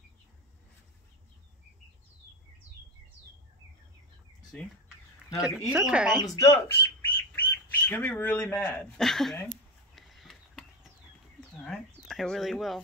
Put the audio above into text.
See? Now, if you eat one of Mama's ducks, she's going to be really mad. Okay? All right. I really will.